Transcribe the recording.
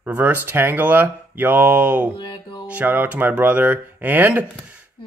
Reverse Tangela. Yo. Lego. Shout out to my brother. And...